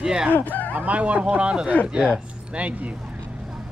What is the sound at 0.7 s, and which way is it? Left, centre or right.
Speech, right.